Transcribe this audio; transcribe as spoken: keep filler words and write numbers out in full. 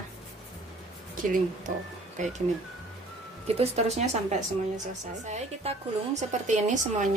Giling tuh kayak gini. Gitu seterusnya sampai semuanya selesai. Saya kita gulung seperti ini semuanya.